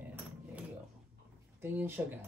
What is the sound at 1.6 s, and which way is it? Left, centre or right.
Speech, centre.